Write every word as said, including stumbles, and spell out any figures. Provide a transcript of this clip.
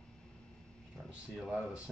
Starting to see a lot of the